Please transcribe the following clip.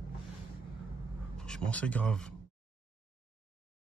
Franchement, c'est grave.